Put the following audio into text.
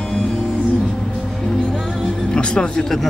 Осталось где-то одна.